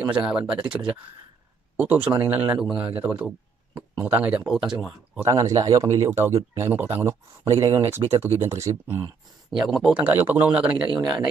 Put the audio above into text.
Man siya nga one bad attitude siya. Utob sa mga nanglanlan og mga ginatawag og mangutangay da pautang sa imo. Utangan na sila, ayaw pamili og tawag gyud nga imong pautangon, no. Mo ginaingon nga it's better to give than to receive. Nya kung magpautang ka, ayaw pag una ka nang ginaingon nga.